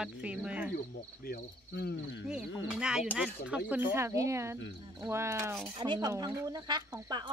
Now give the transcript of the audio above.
ฝีมือ อยู่หมกเดียว นี่ของหนูนาอยู่นั่น ขอบคุณค่ะพี่เนียนว้าว อันนี้ของทางนู้นนะคะ ของป้า